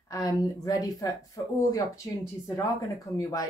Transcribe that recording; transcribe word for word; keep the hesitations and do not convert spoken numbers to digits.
um, ready for, for all the opportunities that are gonna come your way.